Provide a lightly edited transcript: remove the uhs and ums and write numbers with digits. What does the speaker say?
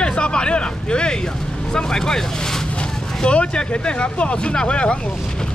300了啦，柳叶鱼啊，300块啦。无好食，客等下不好吃拿回来还我。